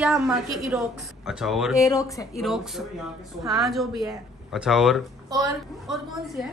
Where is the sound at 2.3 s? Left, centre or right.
Centre.